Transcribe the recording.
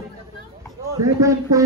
7.